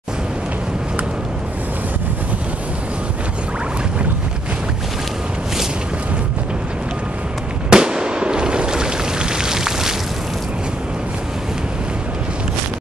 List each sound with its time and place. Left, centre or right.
7.7 s fireworks: right